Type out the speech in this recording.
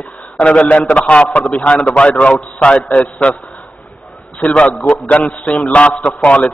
Another length and a half for the behind on the wider outside is Silver Gunstream. Last of all is